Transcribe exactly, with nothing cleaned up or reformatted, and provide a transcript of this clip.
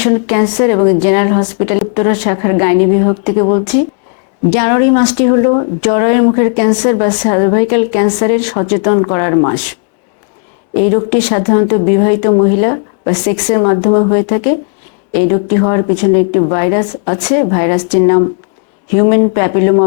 Cancer এবং general hospital Uttara শাখার gynae বিভাগ থেকে বলছি। জানুয়ারি মাসটি হলো জরায়ুর মুখের ক্যান্সার বা সার্ভাইকাল ক্যান্সারের সচেতন করার মাস। এই রোগটি সাধারণত বিবাহিত মহিলা বা সেক্সের মাধ্যমে হয়ে থাকে। এই রোগটি হওয়ার পিছনে একটি ভাইরাস আছে, ভাইরাসটির নাম হিউম্যান প্যাপিলোমা।